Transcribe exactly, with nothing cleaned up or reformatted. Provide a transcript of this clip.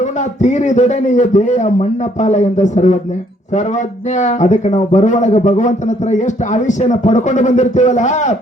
ಋಣ ತೀರಿದೊಡನೆಯ ಧ್ಯೇಯ ಮಣ್ಣ ಪಾಲ ಎಂದ ಸರ್ವಜ್ಞ. ಸರ್ವಜ್ಞ. ಅದಕ್ಕೆ ನಾವು ಬರುವೊಳಗ ಭಗವಂತನ ಹತ್ರ ಎಷ್ಟು ಆವಿಷ್ಯನ ಪಡ್ಕೊಂಡು ಬಂದಿರ್ತೀವಲ್ಲ.